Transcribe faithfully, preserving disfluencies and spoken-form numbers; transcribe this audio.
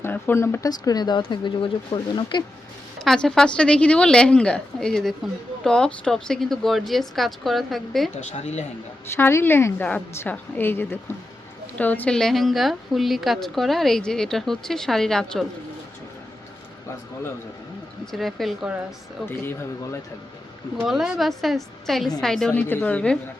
আপনার ফোন নাম্বারটা স্ক্রিনে দেওয়া থাকবে, যোগাযোগ করবেন। ওকে, আচ্ছা, ফার্স্টে দেখিয়ে দেবো লেহেঙ্গা। এই যে দেখুন টপস, টপসে কিন্তু গর্জিয়াস কাজ করা থাকবে। এটা শাড়ি লেহেঙ্গা। শাড়ি লেহেঙ্গা, আচ্ছা। এই যে দেখুন, এটা হচ্ছে লেহেঙ্গা, ফুললি কাজ করা। আর এই যে এটা হচ্ছে শাড়ির আঁচল, প্লাস গলায়ও যাবে, হ্যাঁ? এই যে রেফেল করা আছে। ওকে, এই যে এইভাবে গলায় থাকবে, গলায় বা চাইলে সাইডেও নিতে হ্যাঁ, সাইডে পারবে। এইভাবে।